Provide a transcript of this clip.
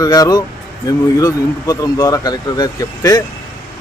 గారు మేము ఈరోజు వినతిపత్రం ద్వారా కలెక్టర్ గారు చెప్తే.